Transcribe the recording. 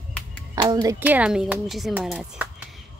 A donde quiera, amigos. Muchísimas gracias.